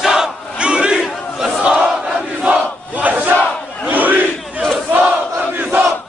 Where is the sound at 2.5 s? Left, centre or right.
Right.